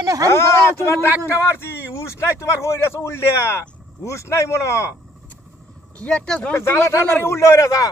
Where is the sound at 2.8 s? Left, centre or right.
Left.